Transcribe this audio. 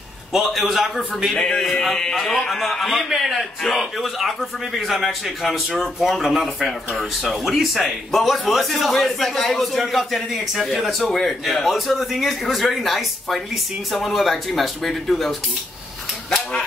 Well, it was awkward for me because he made a joke. It was awkward for me because I'm actually a connoisseur of porn, but I'm not a fan of hers. So what do you say? But what's worse is so weird. It's like I will jerk off to anything except you. That's so weird. Yeah. Also, the thing is, it was really nice finally seeing someone who I've actually masturbated to. That was cool.